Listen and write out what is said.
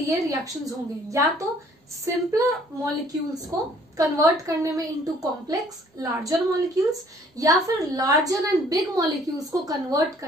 ये रिएक्शंस होंगे, या तो सिंपलर मॉलिक्यूल्स को कन्वर्ट करने में into complex larger molecules, या फिर larger and big molecules को कन्वर्ट।